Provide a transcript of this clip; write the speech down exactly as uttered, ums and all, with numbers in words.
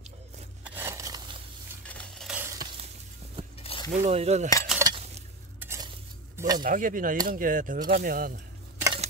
물론 이런 뭐 낙엽이나 이런 게 들어가면.